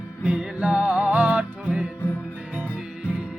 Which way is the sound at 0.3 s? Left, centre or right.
Right.